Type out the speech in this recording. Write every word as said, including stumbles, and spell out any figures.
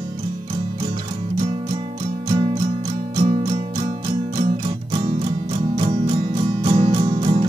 (no speech)